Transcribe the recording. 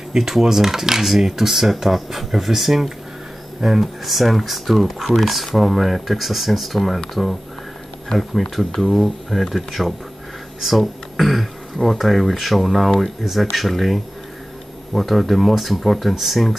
It wasn't easy to set up everything, and thanks to Chris from Texas Instruments to help me to do the job. So what I will show now is actually what are the most important things.